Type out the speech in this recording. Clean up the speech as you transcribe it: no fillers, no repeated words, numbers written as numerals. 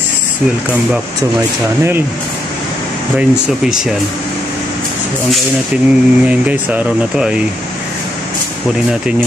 Welcome back to my channel, Rhenz Official. So ang gawin natin ngayon guys sa araw na to ay kunin natin yung